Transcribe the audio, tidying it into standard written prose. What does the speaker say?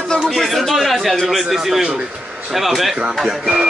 Niente, non potrà sia tripletta Simeone. E vabbè. Crampi anche.